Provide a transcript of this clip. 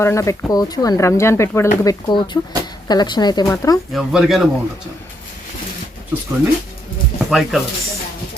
ఎవరైనా పెట్టుకోవచ్చు అండ్ రంజాన్ పెట్టుబడులకు పెట్టుకోవచ్చు. కలెక్షన్ అయితే మాత్రం ఎవరికైనా బాగుంటుంది. చూసుకోండి, ఫైవ్ కలర్స్.